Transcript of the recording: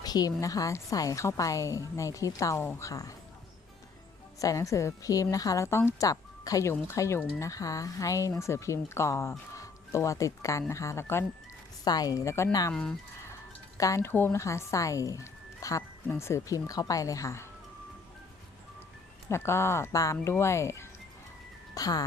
พิมพ์นะคะ ใส่เข้าไปในที่เตาค่ะ ใส่หนังสือพิมพ์นะคะ แล้วต้องจับขยุมขยุมนะคะ ให้หนังสือพิมพ์ก่อตัวติดกันนะคะ แล้วก็ใส่แล้วก็นำ ก้านธูปนะคะ ใส่ ทับหนังสือพิมพ์เข้าไปเลยค่ะ แล้วก็ตามด้วย ฐาน